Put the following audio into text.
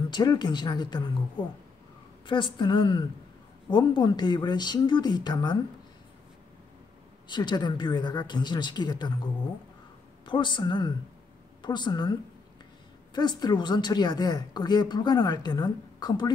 전체를 갱신하겠다는 거고, fast는 원본 테이블의 신규 데이터만 실제된 view에다가 갱신을 시키겠다는 거고, false는 fast를 우선 처리하되 그게 불가능할 때는 complete.